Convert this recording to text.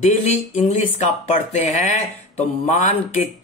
Daily English का पढ़ते हैं तो मान के।